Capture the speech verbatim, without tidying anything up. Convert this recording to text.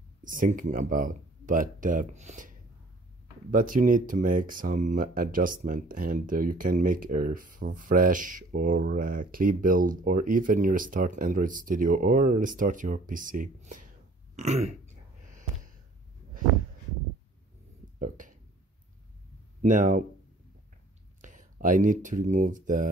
Thinking about, but uh, but you need to make some adjustment, and uh, you can make a refresh or uh, clean build, or even you restart Android Studio or restart your P C. Okay, now I need to remove the